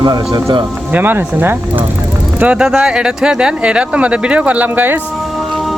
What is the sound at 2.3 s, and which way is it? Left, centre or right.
Speech, centre.